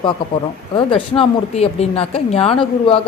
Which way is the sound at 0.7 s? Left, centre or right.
Left.